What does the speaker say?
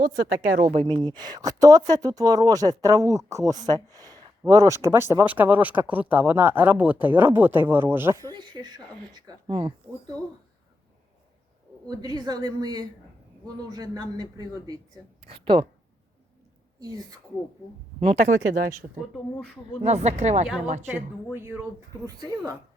Це таке робить мені? Хто це тут вороже траву косе? Ворожки, бачите, бабушка ворожка крута, вона работай, работай, вороже. Слышишь, Аллочка, ото одрізали ми, воно вже нам не пригодиться. Хто? Із кропу. Ну так викидай, що ти. Тому що воно Нас закривати нема я оте чого. Двоє обтрусила.